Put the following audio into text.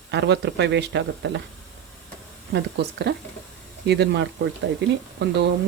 60 ರೂಪಾಯಿ ವೇಸ್ಟ್ ಆಗುತ್ತಲ್ಲ, ಅದಕ್ಕೋಸ್ಕರ ಇದನ್ನು ಮಾಡ್ಕೊಳ್ತಾ ಇದ್ದೀನಿ. ಒಂದು.